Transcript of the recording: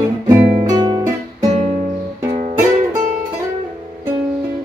(no speech)